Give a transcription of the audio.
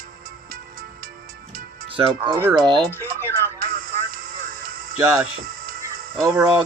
So, overall, Josh, overall